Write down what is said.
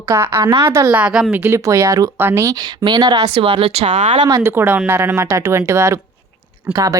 ఒక అనాథల్లాగా మిగిలిపోయారు అని మీనరాశి వారిలో చాలామంది కూడా ఉన్నారనమాట అటువంటి వారు. కాబట్టి.